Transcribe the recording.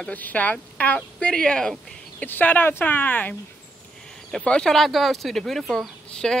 Another shout out video. It's shout out time. The first shout out goes to the beautiful Shay.